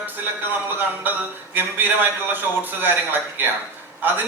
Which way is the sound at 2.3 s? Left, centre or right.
Right.